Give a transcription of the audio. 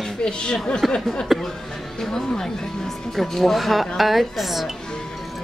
Fish. Oh my goodness. What?